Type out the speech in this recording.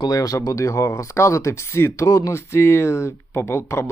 Коли я вже буду його розказувати, всі трудності, проблеми.